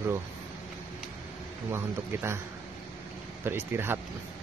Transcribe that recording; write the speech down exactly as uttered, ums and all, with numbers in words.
Bro, rumah untuk kita beristirahat.